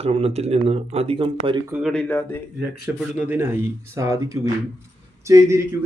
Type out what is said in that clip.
ആക്രമണത്തിൽ നിന്ന് അധികം പരുക്കുകളില്ലാതെ രക്ഷപ്പെടുന്നതിനായി സാധിക്കുകയും ചെയ്തിരിക്കുക.